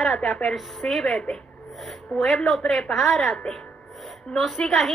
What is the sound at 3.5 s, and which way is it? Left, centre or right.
Speech, centre.